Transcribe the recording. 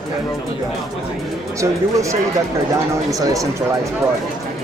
So you will say that Cardano is a decentralized project.